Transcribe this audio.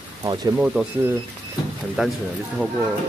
好，全部都是很单纯的，就是透过。